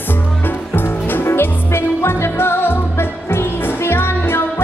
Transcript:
It's been wonderful, but please be on your way.